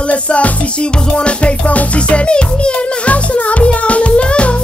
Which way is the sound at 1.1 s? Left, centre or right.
Left.